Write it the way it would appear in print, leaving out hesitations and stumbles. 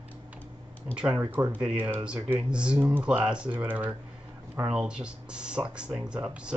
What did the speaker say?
And trying to record videos or doing Zoom classes or whatever, Arnold just sucks things up.